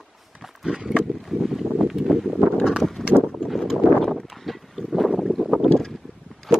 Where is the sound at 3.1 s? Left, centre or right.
Right.